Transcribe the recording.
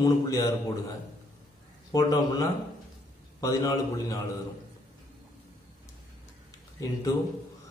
3.6 போடுங்க. போட்டோம் அப்படின்னா 14.4 வரும். இன்ட்டு.